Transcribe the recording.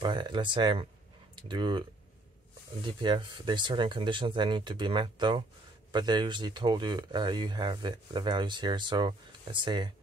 But let's say do DPF, there's certain conditions that need to be met though, but they usually told you you have the values here. So let's say